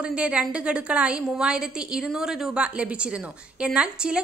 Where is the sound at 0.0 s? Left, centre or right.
Right.